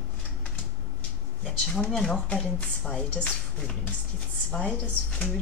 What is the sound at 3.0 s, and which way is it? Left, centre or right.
Speech, centre.